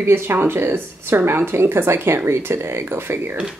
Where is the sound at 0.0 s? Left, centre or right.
Right.